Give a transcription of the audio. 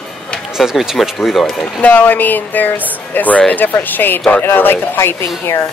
So that's gonna be too much blue though, I think. No, I mean, there's gray, a different shade, and I like the piping here.